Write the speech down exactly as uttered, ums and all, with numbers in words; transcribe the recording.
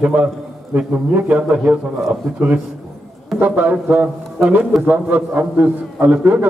Kommen nicht nur mir gern daher, sondern auch die Touristen. Mitarbeiter, neben des Landratsamtes, alle Bürger.